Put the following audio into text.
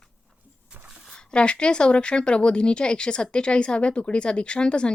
राष्ट्रीय संरक्षण प्रबोधिनीच्या 147व्या तुकडीचा दीक्षांत.